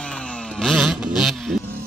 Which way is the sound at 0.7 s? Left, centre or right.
Centre.